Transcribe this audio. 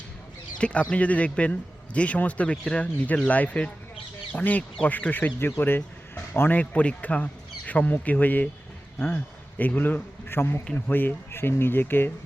ঠিক আপনি যদি দেখবেন, যে সমস্ত ব্যক্তিরা নিজের লাইফের অনেক কষ্ট সহ্য করে, অনেক পরীক্ষা সম্মুখীন হয়ে, হ্যাঁ, এগুলো সম্মুখীন হয়ে সে নিজেকে।